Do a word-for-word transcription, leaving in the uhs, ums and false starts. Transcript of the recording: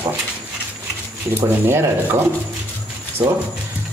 இது கொஞ்சம் நேரம் எடுக்கும். ஸோ.